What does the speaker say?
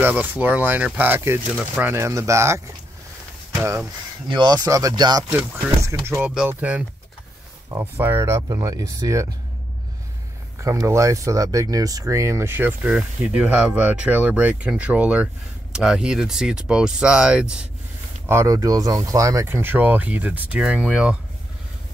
Have a floor liner package in the front and the back. You also have adaptive cruise control built in. I'll fire it up and let you see it come to life. So that big new screen, the shifter, you do have a trailer brake controller, heated seats both sides, auto dual zone climate control, heated steering wheel.